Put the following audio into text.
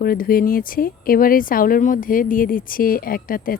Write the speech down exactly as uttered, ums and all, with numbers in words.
করে ধুয়ে নিয়েছি। এবার এই চাউলের মধ্যে দিয়ে দিচ্ছি একটা।